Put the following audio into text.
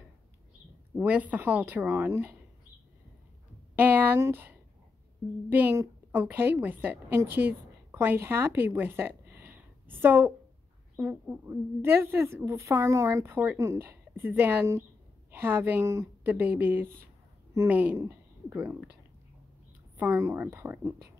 with the halter on and being okay with it, and she's quite happy with it. So this is far more important than having the baby's mane groomed. Far more important.